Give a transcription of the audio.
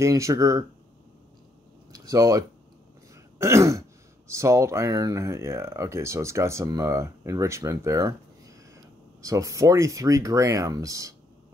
Cane sugar. So salt, iron, yeah, okay, so it's got some enrichment there. So 43 grams.